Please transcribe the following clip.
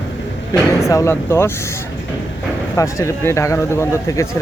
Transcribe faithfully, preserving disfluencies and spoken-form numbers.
Prince আওলাদ দশ first trip নিয়ে ঢাকা নদী বন্দর থেকে ছেড়ে।